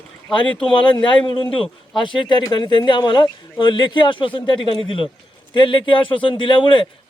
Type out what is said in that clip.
आणि तुम्हाला न्याय मिळवून देऊ, असे त्या ठिकाणी त्यांनी आम्हाला लेखी आश्वासन त्या ठिकाणी दिलं. ते लेखी आश्वासन दिल्यामुळे.